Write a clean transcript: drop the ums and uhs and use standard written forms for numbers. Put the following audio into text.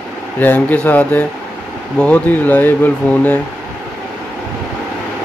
RAM के साथ है। बहुत ही रिलायबल फ़ोन है।